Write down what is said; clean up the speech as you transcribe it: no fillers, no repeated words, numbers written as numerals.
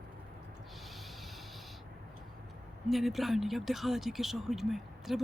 Ні, неправильно, я вдихала тільки що грудьми. Треба.